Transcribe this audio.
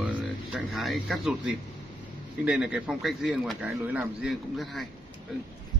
Trạng thái cắt rụt dịp. Nhưng đây là cái phong cách riêng và cái lối làm riêng cũng rất hay.